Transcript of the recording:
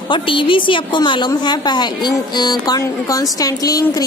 और टीवीसी आपको मालूम है कॉन्स्टेंटली।